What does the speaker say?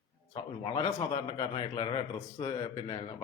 വളരെ സാധാരണക്കാരനായിട്ടുള്ള ഡ്രസ്സ് പിന്നെ.